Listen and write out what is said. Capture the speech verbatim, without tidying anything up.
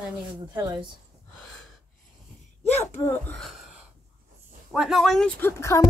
Any of the pillows. Yeah, but right now I need to put the camera.